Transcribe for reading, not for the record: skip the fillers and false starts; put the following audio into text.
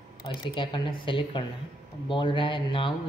और इसे क्या करना है, सेलेक्ट करना है। बोल रहा है नाउ।